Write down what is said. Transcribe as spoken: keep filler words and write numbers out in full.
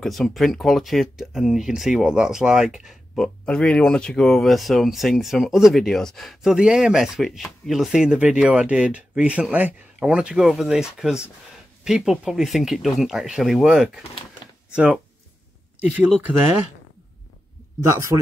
At some print quality and you can see what that's like, but I really wanted to go over some things from other videos. So the A M S, which you'll have seen the video I did recently, I wanted to go over this because people probably think it doesn't actually work. So if you look there, that's what